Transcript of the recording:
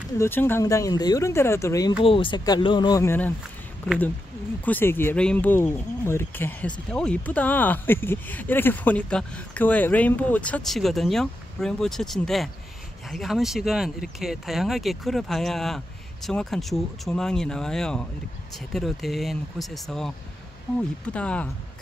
노천 강당인데 이런 데라도 rainbow 색깔 넣어 놓으면은 그래도 구색이 rainbow 뭐 이렇게 했을 때 이쁘다. 이렇게 보니까 교회 Rainbow Church거든요. Rainbow Church인데 야, 이게 한 번씩은 이렇게 다양하게 걸어봐야 정확한 조망이 나와요. 이렇게 제대로 된 곳에서 이쁘다.